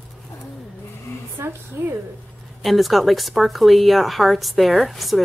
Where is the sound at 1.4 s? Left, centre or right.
Right.